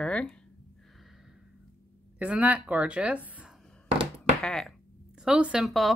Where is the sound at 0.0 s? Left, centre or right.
Left.